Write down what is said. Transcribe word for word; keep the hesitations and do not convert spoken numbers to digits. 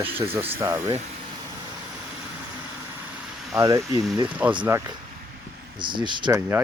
Jeszcze zostały, ale innych oznak zniszczenia.